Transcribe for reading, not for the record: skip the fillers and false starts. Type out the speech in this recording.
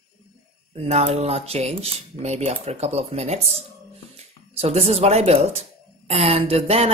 Now it will not change, maybe after a couple of minutes. So this is what I built, and then